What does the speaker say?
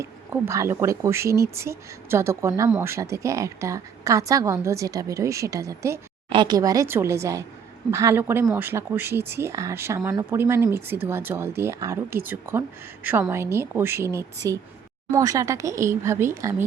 খুব ভালো করে কষিয়ে নিচ্ছি যতক্ষণ না মশলা থেকে একটা কাঁচা গন্ধ যেটা বেরোয় সেটা যাতে একেবারে চলে যায়। ভালো করে মশলা কষিয়েছি আর সামান্য পরিমাণে মিক্সি ধোয়া জল দিয়ে আরও কিছুক্ষণ সময় নিয়ে কষিয়ে নিচ্ছি। মশলাটাকে এইভাবেই আমি।